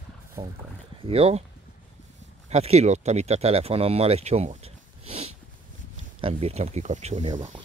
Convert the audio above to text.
Hongkong. Jó? Hát killódtam itt a telefonommal egy csomót. Nem bírtam kikapcsolni a vakot.